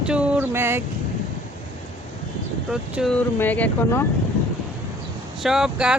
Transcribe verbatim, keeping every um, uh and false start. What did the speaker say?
প্রচুর মেঘ, প্রচুর মেঘ এখনো। সব গাছ।